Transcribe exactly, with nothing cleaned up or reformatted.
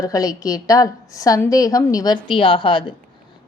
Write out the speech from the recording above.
அவர்களைக் கேட்டால் சந்தேகம் நிவர்த்தியாகாது.